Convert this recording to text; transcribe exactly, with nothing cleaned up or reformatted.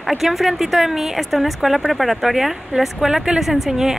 Aquí enfrentito de mí está una escuela preparatoria, la escuela que les enseñé.